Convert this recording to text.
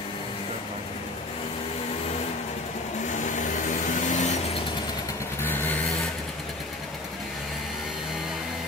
(no speech)